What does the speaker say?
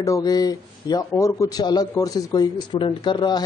हो गए या और कुछ अलग कोर्सेज कोई स्टूडेंट कर रहा है।